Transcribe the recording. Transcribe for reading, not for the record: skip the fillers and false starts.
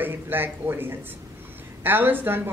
A black audience. Alice Dunbar.